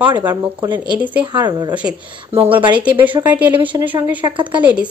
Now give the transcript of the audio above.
পর এবার মুখ খুললেন এডিসি হারুনুর রশিদ। মঙ্গলবার একটি বেসরকারি টেলিভিশনের সঙ্গে সাক্ষাৎকালে এডিসি